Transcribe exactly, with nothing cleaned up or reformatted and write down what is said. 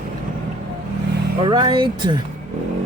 Alright.